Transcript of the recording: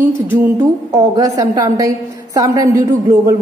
June to August, sometime due to global.